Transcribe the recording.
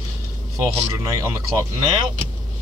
408 on the clock now.